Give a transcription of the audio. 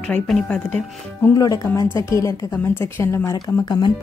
Try பண்ணி பார்த்துட்டு உங்களோட கமெண்ட்ஸை கீழே இருக்க கமெண்ட் செக்ஷனில் மறக்காமல் கமெண்ட்.